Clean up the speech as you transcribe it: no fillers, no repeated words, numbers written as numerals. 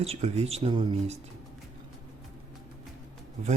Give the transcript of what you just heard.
У вічному місті.